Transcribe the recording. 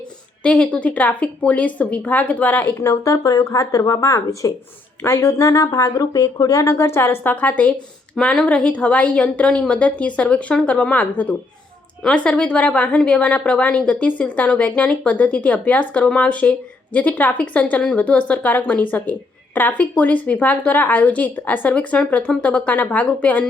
તે હેતુથી traffic police વિભાગ દ્વારા એક નવતર પ્રયોગ હાથ ધરવામાં આવ્યો છે. આ યોજનાના ભાગરૂપે ખોડિયારનગર ચાર રસ્તા ખાતે માનવરહિત હવાઈ યંત્રની મદદથી સર્વેક્ષણ કરવામાં આવ્યું હતું. આ સર્વે દ્વારા વાહન વ્યવહારના પ્રવાહની ગતિશીલતાનો વૈજ્ઞાનિક પદ્ધતિથી અભ્યાસ કરવામાં આવશે, જેથી ટ્રાફિક સંચાલન વધુ અસરકારક બની શકે. ટ્રાફિક પોલીસ વિભાગ દ્વારા આયોજિત આ સર્વેક્ષણ પ્રથમ તબક્કાના ભાગરૂપે અન્ય